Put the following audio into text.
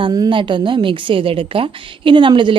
നന്നായിട്ടൊന്ന് മിക്സ് ചെയ്തെടുക്കുക. ഇനി നമ്മളിതിലേക്ക്